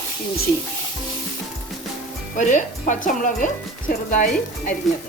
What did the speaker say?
ഇഞ്ചി, ഒരു പച്ചമുളക് ചെറുതായി അരിഞ്ഞത്.